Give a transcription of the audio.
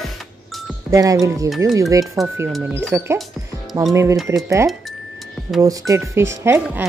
Then I will give you. You wait for a few minutes, okay? Mummy will prepare roasted fish head.